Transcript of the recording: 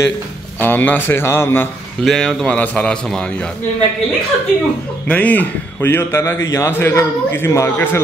आमना से, हाँ आमना ले आया हूँ तुम्हारा सारा सामान यार। मैं अकेले खाती हूँ। नहीं, वो ये होता है ना कि यहाँ से अगर किसी मार्केट से।